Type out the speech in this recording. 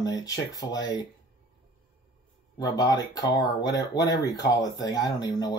The Chick-fil-A robotic car, or whatever you call the thing. I don't even know.